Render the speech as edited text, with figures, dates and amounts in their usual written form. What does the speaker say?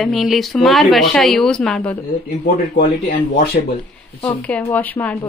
Mainly ಸುಮಾರು ವರ್ಷ use ಮಾಡ್ಬೋದು. Imported quality and washable. Okay, wash ಮಾಡ್ಬೋದು.